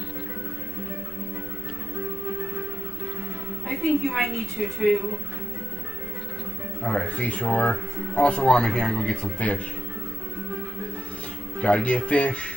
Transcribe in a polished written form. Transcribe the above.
I think you might need to, too. Alright, seashore. Also, while I'm here, I'm gonna get some fish. Gotta get fish.